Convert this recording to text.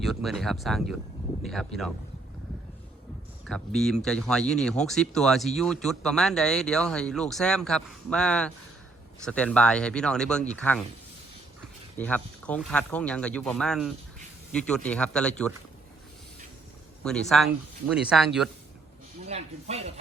หยุดมื้อนี้ครับ ช่างหยุดนี่ครับพี่น้อง ครับ บีมจะห้อยอยู่นี่ 60 ตัว สิอยู่จุดประมาณใด เดี๋ยวให้ลูกแซมครับ มาสแตนบายให้พี่น้องได้เบิ่งอีกครั้ง นี่ครับ โครงทัดโครงหยังก็อยู่ประมาณอยู่จุดนี้ครับ แต่ละจุด มื้อนี้ช่างหยุด มื้อนั้นขึ้นไฟก็